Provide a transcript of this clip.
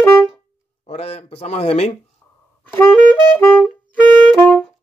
Ahora empezamos desde mi.